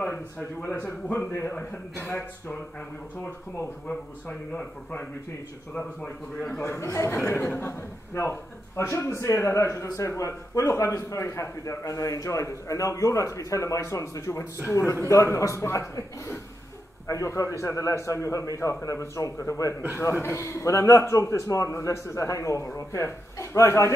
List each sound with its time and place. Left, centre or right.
0.0 s a man's voice: left
2.0 s a man's voice: left
3.9 s speech: centre
6.6 s a man's voice: left
17.1 s a man's voice: left